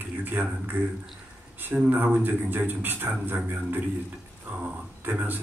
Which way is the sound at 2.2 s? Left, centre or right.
Right.